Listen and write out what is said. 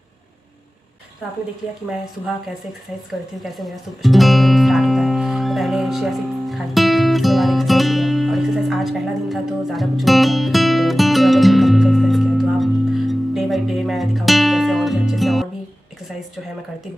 तो आपने देख लिया कि मैं सुबह कैसे एक्सरसाइज करती हूँ, कैसे मेरा सुबह स्टार्ट होता है। तो पहले चिया सीड्स खाई, उसके बाद एक्सरसाइज किया, और एक्सरसाइज आज पहला दिन था तो ज़्यादा कुछ नहीं किया, तो थोड़ा बहुत हल्का फुल्का एक्सरसाइज किया। तो आप day by day मैं दिखाऊंगी कैसे और भी अच्छे से और भी एक्सरसाइज जो है मैं करती हूँ।